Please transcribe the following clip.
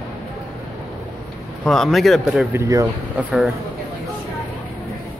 Hold on, I'm gonna get a better video of her.